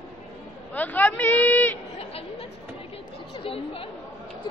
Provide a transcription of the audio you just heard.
Ouais, Rami. Amina, tu fais.